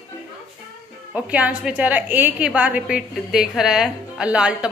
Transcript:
और क्यांश बेचारा एक ही बार रिपीट देख रहा है लाल।